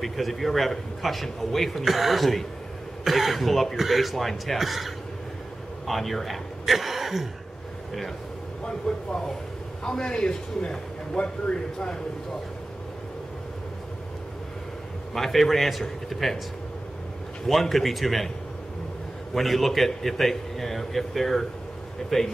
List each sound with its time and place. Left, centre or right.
0.0 s a man's voice: centre
8.6 s a man's voice: centre
15.1 s a man's voice: centre
17.5 s a man's voice: centre
19.3 s a man's voice: centre